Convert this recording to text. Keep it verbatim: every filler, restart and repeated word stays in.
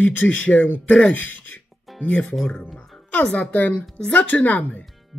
Liczy się treść, nie forma. A zatem zaczynamy.